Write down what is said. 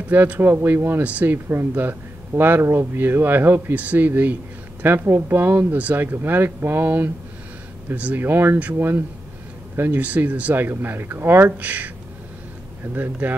That's what we want to see from the lateral view. I hope you see the temporal bone, the zygomatic bone. There's the orange one. Then you see the zygomatic arch, and then down.